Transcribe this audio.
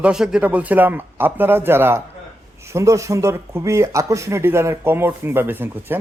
দর্শক, যেটা বলছিলাম, আপনারা যারা সুন্দর সুন্দর খুবই আকর্ষণীয় ডিজাইনের কমোড কিংবা বেসিন খুঁজছেন।